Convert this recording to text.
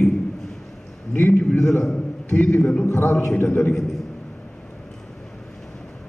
నీటి విడుదల తేదీలను ఖరారు చేయడం జరిగింది.